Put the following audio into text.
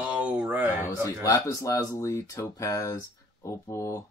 Oh, right. Let's see. Lapis lazuli, topaz, opal,